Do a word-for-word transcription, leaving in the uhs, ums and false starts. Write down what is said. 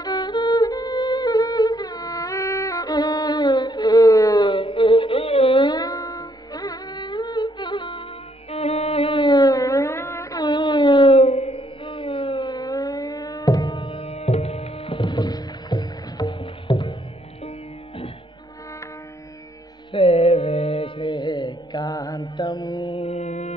ಸೇವೆ ಶ್ರೀಕಾಂತಂ.